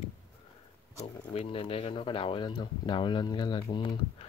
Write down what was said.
Cục pin này để nó có đầu lên không, đầu lên cái là cũng.